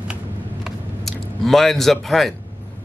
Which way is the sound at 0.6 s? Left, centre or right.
Centre.